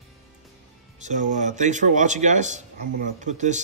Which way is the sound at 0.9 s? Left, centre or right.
Right.